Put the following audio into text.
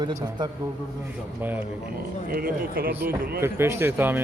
Böyle gırtlak doldurduğun zaman. Bayağı büyük. Öyle o kadar doldurma. 45 diye tahmin.